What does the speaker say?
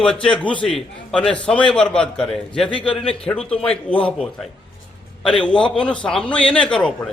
વચ્ચે ઘૂસી અને સમય બરબાદ કરે, જેથી કરીને ખેડૂતોમાં એક ઉહાપો થાય અને ઉહાપોનો સામનો એને કરવો પડે.